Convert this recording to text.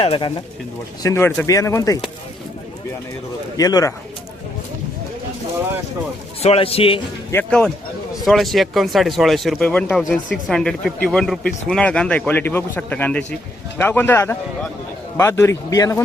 दादा कांदा शिंदवडचं. बियाणं कोणतं आहे? येलोरा. 1651, 1651, 1650 रुपये, ₹1651. उन्हाळा कांदा आहे. क्वालिटी बघू शकता कांद्याची. गाव कोणतं दादा? बहादुरी. बियाणं कोणतं?